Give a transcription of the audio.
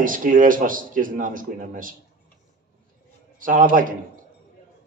Οι σκληρές φασιστικές δυνάμεις που είναι μέσα. Σαραβάκη.